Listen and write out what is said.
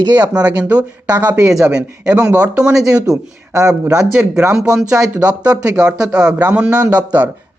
দিকেই আপনারা কিন্তু টাকা পেয়ে যাবেন। এবং বর্তমানে যেহেতু রাজ্যের গ্রাম পঞ্চায়েত দপ্তর থেকে, অর্থাৎ গ্রামোন্নয়ন দপ্তর।